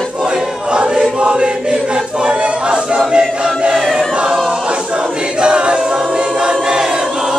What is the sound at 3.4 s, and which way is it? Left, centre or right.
Choir, centre.